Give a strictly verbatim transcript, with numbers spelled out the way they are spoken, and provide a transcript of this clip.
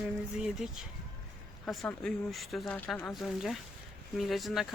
Yemeğimizi yedik. Hasan uyumuştu zaten az önce. Miraç'ın da.